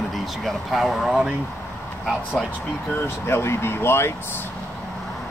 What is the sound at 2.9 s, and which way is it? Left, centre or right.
Speech, left.